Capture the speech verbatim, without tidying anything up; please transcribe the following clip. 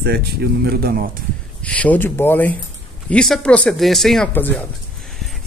Sete e o número da nota. Show de bola, hein? Isso é procedência, hein, rapaziada?